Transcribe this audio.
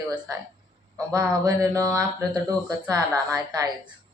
दिवस आहे. मग भावा बहिणीनं, आपलं तर डोकं चाला नाही काहीच.